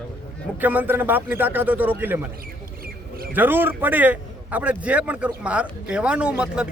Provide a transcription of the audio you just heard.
મુખ્યમંત્રીના બાપની તાકાત હોય તો રોકી લે મને. જરૂર પડે આપણે જે પણ કરવું. માર કહેવાનો મતલબ.